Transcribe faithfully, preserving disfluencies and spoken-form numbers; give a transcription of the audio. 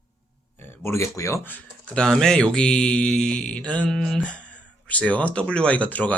예, 모르겠고요. 그 다음에 여기는 글쎄요, 더블유아이가 들어가.